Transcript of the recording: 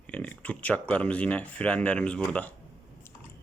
Yani tutacaklarımız yine frenlerimiz burada.